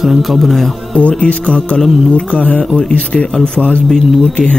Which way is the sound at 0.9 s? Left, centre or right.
Left.